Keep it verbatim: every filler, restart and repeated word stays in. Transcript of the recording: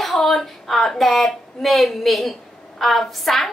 Hơn, đẹp, mềm mịn, sáng.